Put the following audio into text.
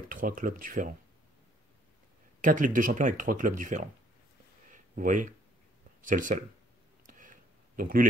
Trois clubs différents. Quatre Ligues des Champions avec trois clubs différents. Vous voyez? C'est le seul. Donc lui, il